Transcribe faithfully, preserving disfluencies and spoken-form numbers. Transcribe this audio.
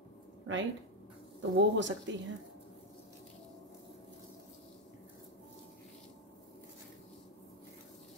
Right, तो वो हो सकती है।